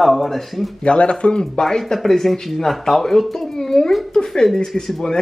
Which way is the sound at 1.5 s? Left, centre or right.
Centre.